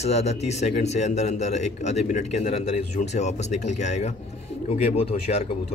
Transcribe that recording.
ज़्यादा 30 सेकंड से अंदर अंदर, एक आधे मिनट के अंदर अंदर इस झुंड से वापस निकल के आएगा, क्योंकि ये बहुत होशियार कबूतर।